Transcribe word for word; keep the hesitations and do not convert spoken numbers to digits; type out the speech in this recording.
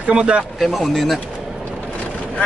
Kamuda kay mauni na.